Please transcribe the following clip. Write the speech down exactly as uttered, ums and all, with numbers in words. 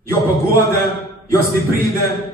Jo paguoda, jo stiprybė.